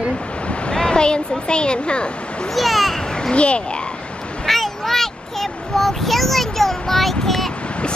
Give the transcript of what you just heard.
Playing some sand, huh? Yeah. Yeah. I like it, but Helen don't like it.